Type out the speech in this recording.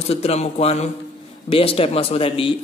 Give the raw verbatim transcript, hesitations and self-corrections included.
સૂત્ર મૂકવાનું. બે સ્ટેપમાં શોધાય. ડી.